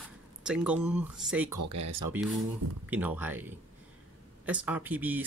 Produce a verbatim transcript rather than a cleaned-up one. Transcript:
精工 Seiko 嘅手錶編號係 S R P B。